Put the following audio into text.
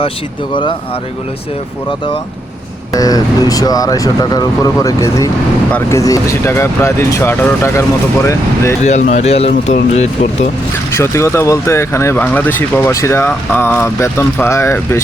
সিদ্ধ করা, আর এগুলো হচ্ছে পোড়া দেওয়া। 200-250 টাকার উপরে পড়ে কেজি, পার কেজি। দেশি টাকায় প্রায় 318 টাকার মতো পড়ে। রিয়াল 9 রিয়ালের মতো রেট পড়তো। সত্যি কথা বলতে এখানে বাংলাদেশি প্রবাসীরা বেতন পায় বেশি।